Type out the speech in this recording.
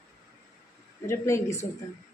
Replying Sultan.